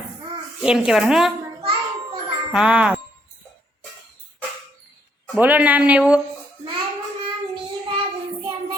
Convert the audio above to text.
એમ કહેવાનું હું. હા, બોલો નામ ને એવું. મારું નામ નીરા.